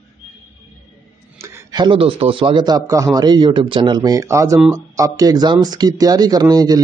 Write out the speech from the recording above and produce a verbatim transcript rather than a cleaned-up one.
Hello दोस्तों, स्वागत है आपका हमारे यूट्यूब चैनल में। आज हम आपके एग्जाम्स की तैयारी करने के लिए।